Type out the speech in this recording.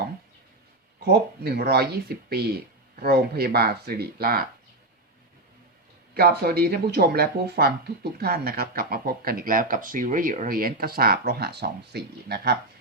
2 ครบ 120 ปี โรงพยาบาลศิริราช กับสวัสดีท่านผู้ชมและผู้ฟังทุกๆท่านนะครับ กลับมาพบกันอีกแล้วกับซีรีส์เหรียญกระสาบโลหะสองสีนะครับ